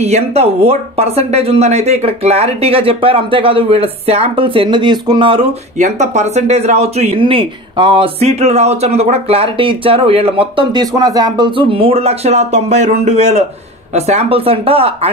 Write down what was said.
ఎంత vote percentage ఉందని అయితే ఇక్కడ క్లారిటీగా చెప్పారు. అంతేకాదు వీళ్ళ శాంపిల్స్ ఎన్ని తీసుకున్నారు, ఎంత పర్సంటేజ్ రావచ్చు, ఎన్ని సీట్లు రావచ్చు అన్నది కూడా క్లారిటీ ఇచ్చారు. వీళ్ళు మొత్తం తీసుకున్న శాంపిల్స్ 3,92,000 శాంపిల్స్ అంట.